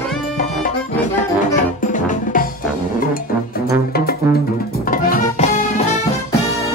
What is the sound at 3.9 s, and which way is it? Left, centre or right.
Music, left.